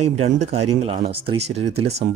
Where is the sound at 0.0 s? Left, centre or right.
Right.